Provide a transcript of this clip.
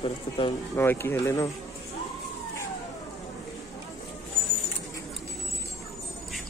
Pero esto está, no, XL no.